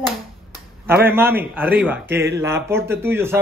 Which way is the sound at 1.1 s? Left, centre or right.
Centre.